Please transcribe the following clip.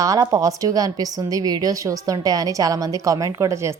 చాలా పాజిటివ్గా అనిపిస్తుంది వీడియోస్ చూస్తుంటే అని చాలామంది కామెంట్ కూడా చేస్తున్నారు.